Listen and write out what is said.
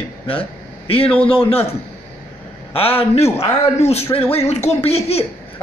Right? He don't know nothing. I knew straight away it was going to be a hit.